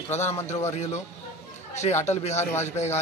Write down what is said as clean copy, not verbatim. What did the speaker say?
ప్రధానమంత్రి వర్యులు శ్రీ అటల్ బిహారీ వాజ్పేయి గారి.